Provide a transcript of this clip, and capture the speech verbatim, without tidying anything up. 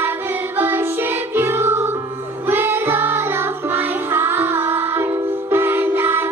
I will worship you with all of my heart, and I.